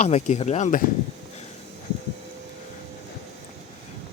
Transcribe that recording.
Вогники, гірлянди.